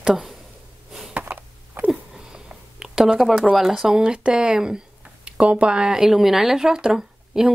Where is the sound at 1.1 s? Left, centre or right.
Right.